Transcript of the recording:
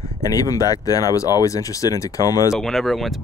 And even back then, I was always interested in Tacomas. But whenever it went to